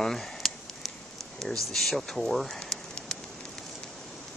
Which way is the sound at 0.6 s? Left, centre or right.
Centre.